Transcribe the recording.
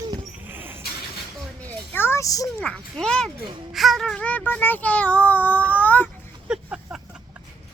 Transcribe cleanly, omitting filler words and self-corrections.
오늘도 신나게 하루를 보내세요.